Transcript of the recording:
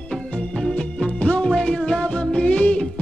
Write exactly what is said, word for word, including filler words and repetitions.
The way you love me.